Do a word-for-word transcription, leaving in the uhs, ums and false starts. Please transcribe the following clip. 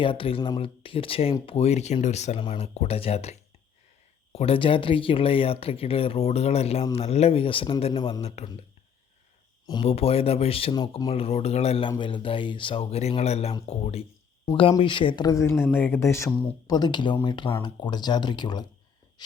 യാത്രയിൽ നമ്മൾ തീർച്ചയായും പോയിരിക്കേണ്ട ഒരു സ്ഥലമാണ് കുടജാദ്രി. കുടജാദ്രിക്കുള്ള യാത്രയ്ക്കിടെ റോഡുകളെല്ലാം നല്ല വികസനം തന്നെ വന്നിട്ടുണ്ട്. മുമ്പ് പോയതപേക്ഷിച്ച് നോക്കുമ്പോൾ റോഡുകളെല്ലാം വലുതായി, സൗകര്യങ്ങളെല്ലാം കൂടി. മൂകാംബിക ക്ഷേത്രത്തിൽ നിന്ന് ഏകദേശം മുപ്പത് കിലോമീറ്ററാണ് കുടജാദ്രിക്കുള്ളത്.